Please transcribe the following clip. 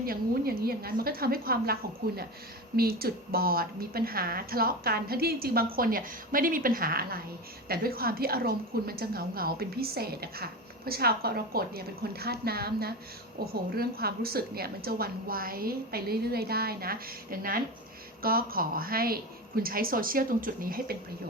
อย่างงู้นอย่างนี้อย่างนั้น มันก็ทำให้ความรักของคุณน่ะมีจุดบอด มีปัญหาทะเลาะกัน ทั้งที่จริงๆบางคนเนี่ยไม่ได้มีปัญหาอะไร แต่ด้วยความที่อารมณ์คุณมันจะเหงาๆเป็นพิเศษอะค่ะ เพราะชาวกรกฎเนี่ยเป็นคนธาตุน้ำนะ โอ้โห เรื่องความรู้สึกเนี่ยมันจะหวั่นไหวไปเรื่อยๆได้นะ ดังนั้น ก็ขอให้คุณใช้โซเชียลตรงจุดนี้ให้เป็นประโยชน์